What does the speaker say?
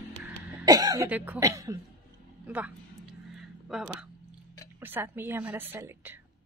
ये देखो, वाह वाह वाह। और साथ में ये हमारा सैलेड।